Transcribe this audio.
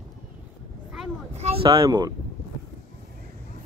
Simon.